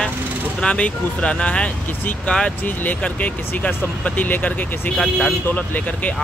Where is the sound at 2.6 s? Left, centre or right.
Left.